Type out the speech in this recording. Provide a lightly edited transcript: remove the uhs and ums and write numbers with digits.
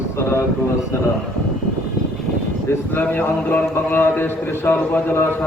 ইসলামী আন্দোলন বাংলাদেশ ত্রিশাল উপজেলা।